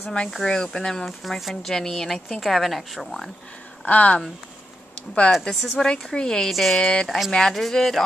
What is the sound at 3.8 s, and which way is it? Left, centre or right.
Speech, left.